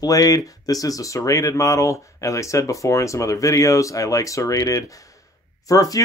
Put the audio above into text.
Blade. This is a serrated model. As I said before in some other videos, I like serrated for a few